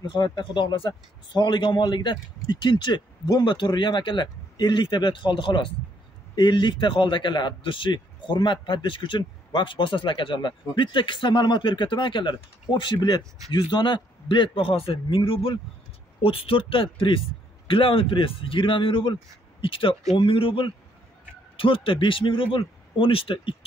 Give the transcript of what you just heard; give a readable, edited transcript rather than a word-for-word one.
Nihoyatda, xudo xohlasa, sog'lik omonligida ikkinchi bomba turi ham, akalar, 50 ta bilet qoldi xolos. 50 ta qoldi, akalar. От души hurmat, поддержка uchun вообще bosasizlar, akajonlar. Bitta qisqa ma'lumot berib ketaman, akalar. Общий bilet 100 dona, bilet bahosi 1000 rubl, 34 ta priz. Главный priz 20 000 rubl, ikkita 10 000 rubl, to'rtta 5000 rubl, 13 ta.